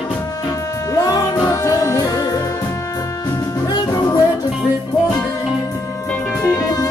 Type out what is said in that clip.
Lord, now tell me, ain't no way to treat for me.